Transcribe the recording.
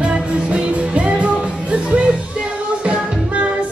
Like the sweet devil, the sweet devil's got my.